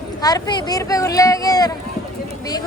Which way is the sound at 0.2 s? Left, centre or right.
Centre.